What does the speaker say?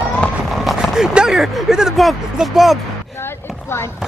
No, you're the bump, the bump. No, it's fine.